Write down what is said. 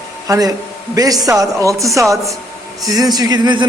Hani 5 saat, 6 saat sizin şirketinizin.